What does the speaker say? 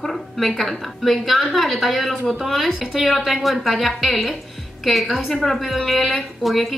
Me encanta. Me encanta el detalle de los botones. Este yo lo tengo en talla L, que casi siempre lo pido en L o en